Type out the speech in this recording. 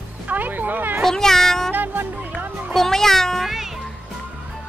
เอาให้คุ้มนะ คุ้มยัง เดินวนดูอีกรอบนึง คุ้มไหมยัง